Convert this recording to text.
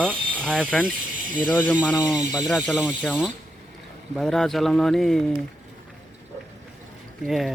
Hi friends, ఈరోజు మనం భద్రాచలం వచ్చాము. భద్రాచలంలోని.